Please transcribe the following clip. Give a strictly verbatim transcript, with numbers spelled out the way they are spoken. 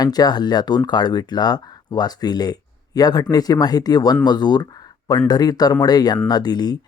यांच्या हल्ल्यातून काळवीटला वाचविले. या घटनेची माहिती वनमजूर पंढरी तरमळे यांना दिली.